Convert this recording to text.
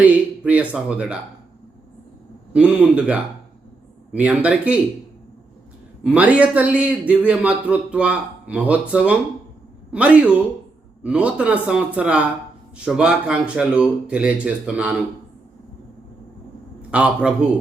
ప్రియ సహోదరుడా, మున్ముందుగా మీ అందరికీ మరియ తల్లి దివ్య మాతృత్వ మహోత్సవం మరియు నూతన సంవత్సర శుభాకాంక్షలు తెలియచేస్తున్నాను. ఆ ప్రభు.